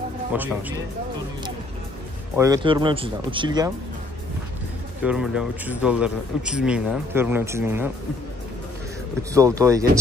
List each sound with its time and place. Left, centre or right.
0.3 s speech: centre
2.3 s speech: centre
5.0 s speech: centre
9.3 s speech: centre